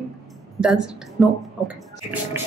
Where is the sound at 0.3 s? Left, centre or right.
Centre.